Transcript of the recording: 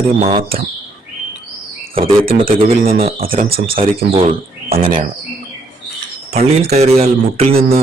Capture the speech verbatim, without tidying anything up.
മാത്രം. ഹൃദയത്തിന്റെ തികവിൽ നിന്ന് അധരം സംസാരിക്കുമ്പോൾ അങ്ങനെയാണ്. പള്ളിയിൽ കയറിയാൽ മുട്ടിൽ നിന്ന്.